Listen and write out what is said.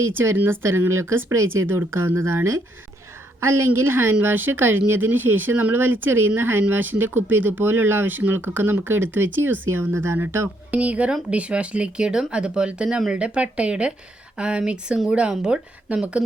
ഈച്ച വരുന്ന സ്ഥലങ്ങളിലൊക്കെ സ്പ്രേ ചെയ്ത് കൊടുക്കാവുന്നതാണ്. അല്ലെങ്കിൽ ഹാൻഡ് വാഷ് കഴിഞ്ഞതിന് ശേഷം നമ്മൾ വലിച്ചെറിയുന്ന ഹാൻഡ് വാഷിന്റെ കുപ്പി ഇതുപോലുള്ള ആവശ്യങ്ങൾക്കൊക്കെ നമുക്ക് എടുത്തു വെച്ച് യൂസ് ചെയ്യാവുന്നതാണ് കേട്ടോ. വിനീഗറും ഡിഷ് വാഷ് ലിക്വിഡും അതുപോലെ തന്നെ നമ്മളുടെ പട്ടയുടെ മിക്സും കൂടെ ആകുമ്പോൾ നമുക്ക്